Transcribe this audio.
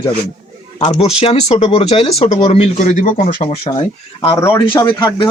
যাবেন। আর বড়শি আমি ছোট বড় চাইলে ছোট বড় মিল করে দিব, কোনো সমস্যা নাই। আর রড হিসাবে থাকবে।